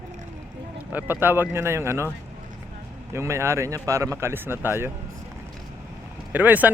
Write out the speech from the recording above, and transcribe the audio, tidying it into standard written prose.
Ay, patawag nyo na yung ano, yung may-ari niya para makalis na tayo. Erwin, saan?